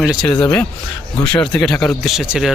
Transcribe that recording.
মিনিটে ছেড়ে যাবে। ঘোষেরহাট থেকে ঢাকার উদ্দেশ্যে ছেড়ে।